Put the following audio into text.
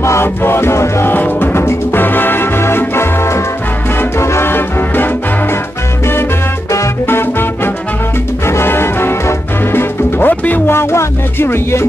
Obi wan wa Nigeria.